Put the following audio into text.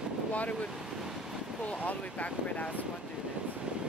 The water would pull all the way back where that one dude is.